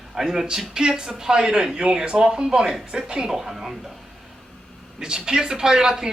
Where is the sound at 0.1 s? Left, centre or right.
Centre.